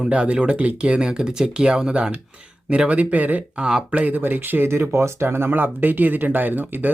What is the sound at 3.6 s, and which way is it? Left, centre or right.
Speech, centre.